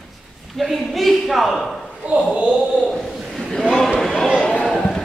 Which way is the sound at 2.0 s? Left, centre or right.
Right.